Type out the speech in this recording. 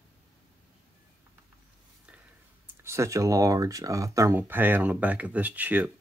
Such a large thermal pad on the back of this chip.